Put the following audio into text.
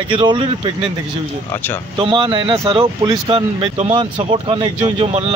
Maiki toh already pregnant thakise koise. Acha. To moikhan aina saro police khan, to moikhan support khan ekjon ekjon manu.